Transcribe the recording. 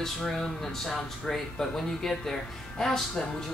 This room, that sounds great, but when you get there, ask them, would you